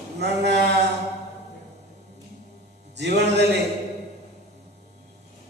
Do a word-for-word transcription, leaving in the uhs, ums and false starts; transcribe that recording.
ನನ್ನ ಜೀವನದಲ್ಲಿ.